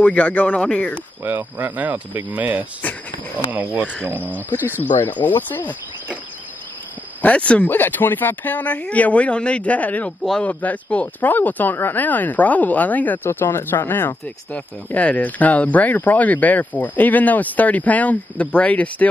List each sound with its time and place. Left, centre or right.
0.0 s speech: left
1.2 s speech: right
4.8 s speech: left
7.2 s speech: centre
13.3 s speech: left